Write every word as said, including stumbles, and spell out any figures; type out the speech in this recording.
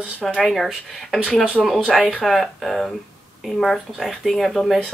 Dat is van Reiners. En misschien als we dan onze eigen, um, in maart onze eigen dingen hebben, dat mensen